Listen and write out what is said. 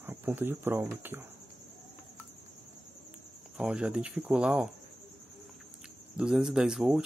A ponta de prova aqui, ó. Ó, já identificou lá, ó. 210 volts.